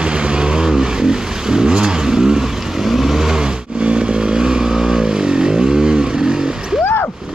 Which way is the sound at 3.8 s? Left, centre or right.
Right.